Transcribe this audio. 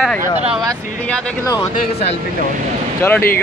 ادھر آوا، سیڑھیاں تے کھلو تے اک سیلفی لو۔ چلو ٹھیک۔